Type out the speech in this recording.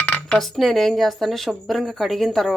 First నేను ఏం చేస్తాను, శుభ్రంగా కడిగిన తర్వాత.